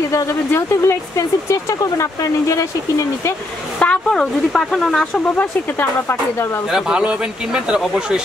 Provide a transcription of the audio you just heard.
দেওয়া যাবে। যেহেতু এগুলো এক্সপেন্সিভ, চেষ্টা করবেন আপনারা নিজেরা এসে কিনে নিতে। তারপরও যদি পাঠানো না সম্ভব হয় সেক্ষেত্রে আমরা পাঠিয়ে দেওয়ার ব্যবস্থা যারা ভালো হবেন কিনবেন তারা অবশ্যই।